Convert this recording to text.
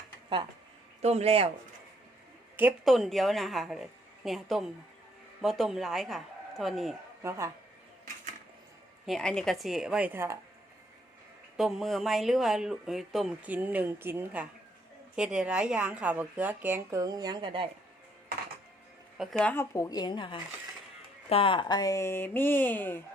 ค่ะ ต้มแล้ว เก็บต้นเดียวนะคะเนี่ยต้ม บ่ต้มหลายค่ะเท่านี้เนาะค่ะ นี่อันนี้ก็สิไว้ถ้า ต้มมือใหม่หรือว่าต้มกินนึ่งกินค่ะ เฮ็ดได้หลายอย่างค่ะบักเขือแกงเกิงหยังก็ได้ บักเขือเฮาปลูกเองนะคะ ก็ไอ้มี